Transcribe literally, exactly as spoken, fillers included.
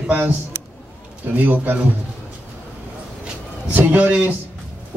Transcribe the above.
Paz, tu amigo Carlos. Señores.